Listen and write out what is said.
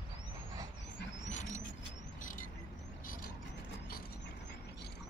(no speech)